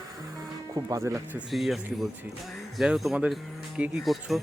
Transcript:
খুব বাজে লাগছে, সিরিয়াসলি বলছি। যাই হোক, তোমাদের কে কী করছো?